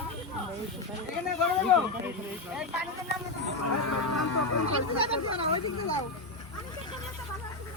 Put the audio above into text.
আমরা এই।